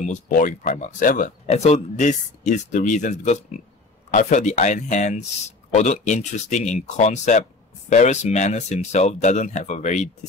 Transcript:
Most boring Primarchs ever. And so this is the reasons, because I felt the Iron Hands, although interesting in concept, Ferrus Manus himself doesn't have a very